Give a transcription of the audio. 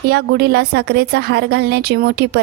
या गुढीला साखरेचा हार घालण्याची मोठी.